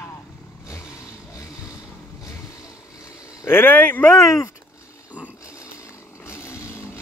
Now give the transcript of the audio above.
It ain't moved.